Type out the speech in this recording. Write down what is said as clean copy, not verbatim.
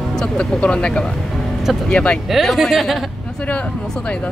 ちょっと心の中はちょっとやばいって思いながら、それはもう外に出